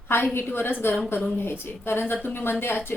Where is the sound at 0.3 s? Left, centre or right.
Left.